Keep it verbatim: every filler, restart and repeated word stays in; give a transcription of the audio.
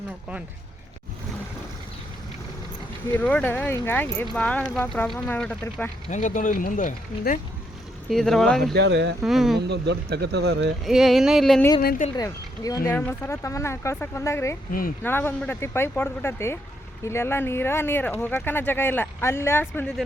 ನೋಡ್ಕೊಂಡ್ರಿ. ಈ ರೋಡ್ ಹಿಂಗಾಗಿ ಭಾಳ ಭಾಳ ಪ್ರಾಬ್ಲಮ್ ಆಗ್ಬಿಟ್ಟತ್ರಿಪ್ಪ. ಹೆಂಗತ್ ನೋಡಿ ಇಲ್ಲಿ ಮುಂದೆ. ಇದು ಇದ್ರೊಳಗೆ ಅಡ್ಡ್ಯಾರೆ, ಮುಂದೆ ದೊಡ್ಡ ತಗತದಾರೆ. ಇನ್ನೂ ಇಲ್ಲಿ ನೀರು ನಿಂತಿಲ್ರಿ. ಈ ಒಂದು ಎರಡು ಮೂರು ಸಲ ತಮ್ಮನ್ನ ಕಳ್ಸಕ್ ಬಂದಾಗ್ರಿ ಹ್ಮ್ ನಳ ಬಂದ್ಬಿಟ್ಟತಿ, ಪೈಪ್ ಹೊಡೆದ್ಬಿಟ್ಟತಿ. ಇಲ್ಲೆಲ್ಲ ನೀರ ನೀರು, ಹೋಗಕ್ಕನ ಜಾಗ ಇಲ್ಲ. ಅಲ್ಲೇ ಬಂದಿದ್ವಿ.